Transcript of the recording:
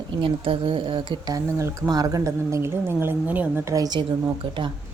ഇങ്ങനത്തത് കിട്ടാൻ നിങ്ങൾക്ക് മാർഗ്ഗം ഉണ്ടെന്നുണ്ടെങ്കിൽ നിങ്ങൾ ഇങ്ങനെയൊന്ന് ട്രൈ ചെയ്ത് നോക്ക് കേട്ടോ.